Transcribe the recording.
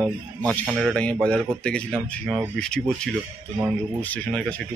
মাঝখানের টাইমে বাজার করতে গেছিলাম, সে সময় বৃষ্টি পড়ছিল, তো নরেন্দ্রপুর স্টেশনের কাছে একটু।